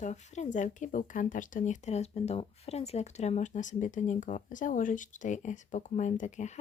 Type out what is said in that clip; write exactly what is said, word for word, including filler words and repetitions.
To frędzelki, był kantar, to niech teraz będą frędzle, które można sobie do niego założyć. Tutaj z boku mają takie.